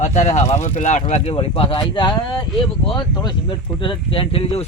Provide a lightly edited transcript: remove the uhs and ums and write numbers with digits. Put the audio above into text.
અત્યારે હવામાં પેલા 8 વાગે વળી પાછા આવી જાય. એ ભગવાન, થોડો સિમેન્ટ ખૂટે છે, ચેન ઠેલી જેવું.